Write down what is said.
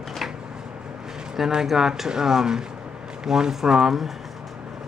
Then I got one from